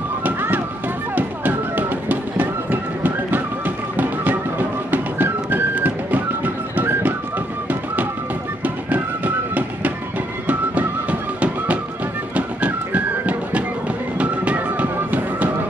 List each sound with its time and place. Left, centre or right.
0.2 s run: right
1.1 s music: right
8.6 s music: right